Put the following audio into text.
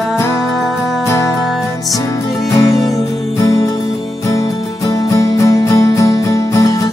To me.